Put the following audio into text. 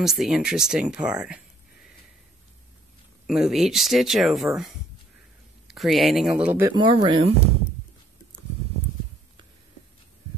The interesting part. Move each stitch over, creating a little bit more room.